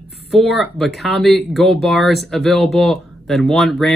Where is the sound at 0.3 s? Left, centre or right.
Centre.